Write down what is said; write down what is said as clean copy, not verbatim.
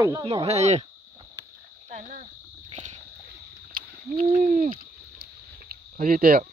Noj thiab. Qab zib tiag.